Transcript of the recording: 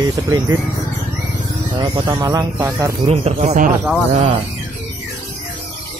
Splendid Kota Malang, pasar burung terbesar. Ya.